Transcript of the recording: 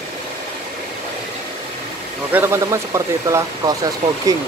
Oke teman-teman, seperti itulah proses fogging.